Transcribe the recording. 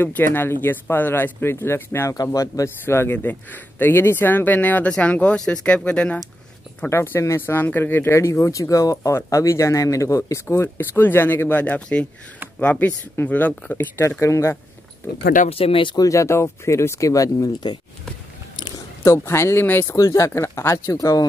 YouTube channel Yashpal राजपुरोहित लक्ष्य में आपका बहुत बहुत स्वागत है। तो यदि चैनल पर नए हो तो चैनल को सब्सक्राइब कर देना। फटाफट से मैं स्नान करके रेडी हो चुका हूँ और अभी जाना है मेरे को स्कूल। स्कूल जाने के बाद आपसे वापस व्लॉग स्टार्ट करूँगा। तो फटाफट से मैं स्कूल जाता हूँ, फिर उसके बाद मिलते हैं। तो फाइनली मैं स्कूल जाकर आ चुका हूँ।